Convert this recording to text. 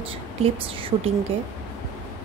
Clips shooting के।